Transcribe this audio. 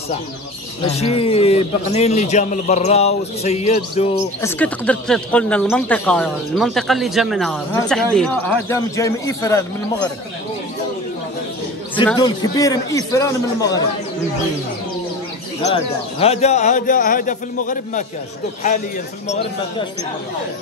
صح، ماشي بقنين اللي جا من برا وتصيد. Est-ce que تقدر تقول لنا المنطقة اللي جا منها بالتحديد؟ هذا جاي من إفران من المغرب، جدو الكبير من إفران من المغرب. هذا في المغرب ما كاش، دوك حاليا في المغرب ما كاش في برا.